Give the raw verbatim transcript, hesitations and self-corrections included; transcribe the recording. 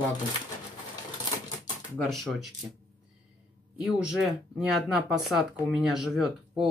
Влагу в горшочке. И уже не одна посадка у меня живет.